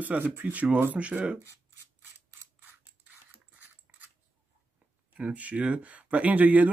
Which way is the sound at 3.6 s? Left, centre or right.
Right.